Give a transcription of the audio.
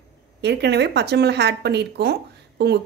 ஏற்கனவே பச்சை மிளகாய் ஆட் பண்ணியிருக்கோம். உங்கள்